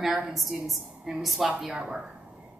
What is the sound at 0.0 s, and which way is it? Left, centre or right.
A woman's voice, centre.